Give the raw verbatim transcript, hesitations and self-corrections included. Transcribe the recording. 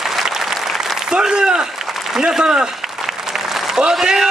それでは皆様、お手を。